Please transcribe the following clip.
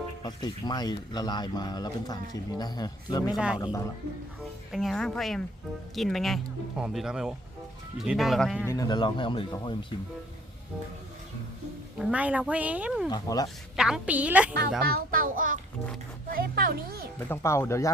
พลาสติกไหม้ละลายมาแล้วเป็นสารเคมีนะฮะเริ่มมีเขม่าวดำๆแล้ว เป็นไงบ้างพ่อเอ็มกินเป็นไง หอมดีนะแม่โออีกนิดนึงแล้วกันอีกนิดนึงเดี๋ยวลองให้ออมเล็ตกับพ่อเอ็มชิม มันไหม้แล้วพ่อเอ็ม อ่ะพอละ ดำปีเลย เป่า ดำ เป่าเป่าออกตัวเอ็มเป่านี่ ไม่ต้องเป่าเดี๋ยวย่าง